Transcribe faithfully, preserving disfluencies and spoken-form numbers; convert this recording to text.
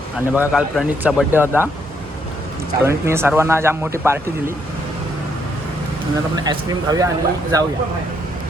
आणि बघा, काल प्रणितचा बड्डे होता. प्रणितने सर्वांना जाम मोठी पार्टी दिली. आणि आता आपण आईस्क्रीम खाऊया आणि जाऊया.